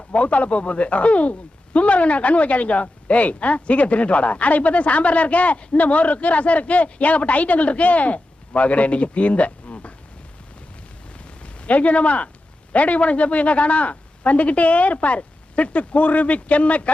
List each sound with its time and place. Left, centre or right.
0.1 s speech: left
11.4 s speech: left